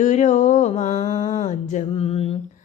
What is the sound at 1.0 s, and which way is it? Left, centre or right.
Mantra, centre.